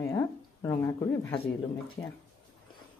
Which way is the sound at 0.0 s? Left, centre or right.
Centre.